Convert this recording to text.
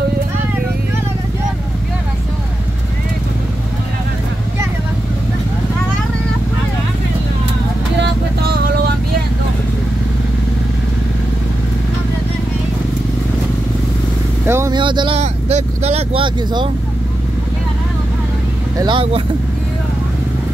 Mira, pues todos lo van viendo. Esos miedo de la agua aquí son. El agua.